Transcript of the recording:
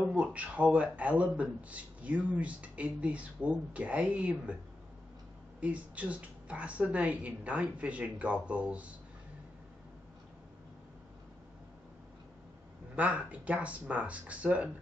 Much horror elements used in this one game. It's just fascinating. Night vision goggles, gas mask, certain